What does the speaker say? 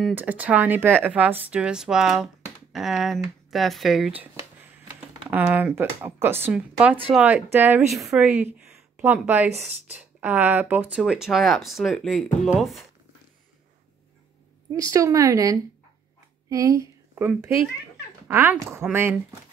A tiny bit of Asda as well, their food. But I've got some Vitalite dairy-free plant-based butter, which I absolutely love. You still moaning? Hey, grumpy? I'm coming.